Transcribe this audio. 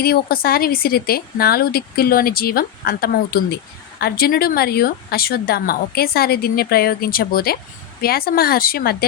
ఇది ఒకసారి విసిరితే నాలుగు దిక్కుల్లోని జీవం అంతమవుతుంది. అర్జునుడు మరియు అశ్వత్థామ ఒకేసారి దీన్ని ప్రయోగించబోతే వ్యాస మహర్షి మధ్య.